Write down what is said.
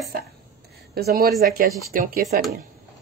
Meus amores, aqui a gente tem o que, Sarinha?